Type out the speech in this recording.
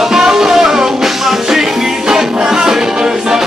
Oh, ma chérie, je t'aime.